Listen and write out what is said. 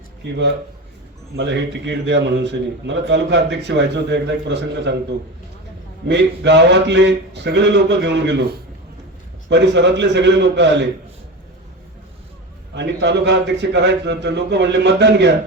की बा मला हे तिकीट द्या म्हणून सनी. मला तालुका अध्यक्ष व्हायचं होतं. एकदा एक प्रसंग सांगतो. मी गावातले सगळे लोक घेऊन गेलो, परिसरातले सगळे लोक आले आणि तालुका अध्यक्ष करायचं तर लोक म्हणले मतदान घ्या.